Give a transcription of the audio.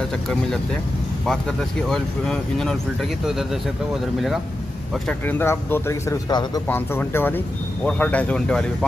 चक्कर मिल जाते हैं। बात करते हैं इसकी engine oil filter की, तो इधर देख सकते हो वो इधर मिलेगा। और इस ट्रैक्टर के अंदर आप दो तरह की सर्विस करा सकते हो, 500 घंटे वाली और हर 250 घंटे वाली भी।